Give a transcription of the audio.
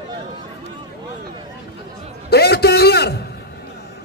O'rtoqlar.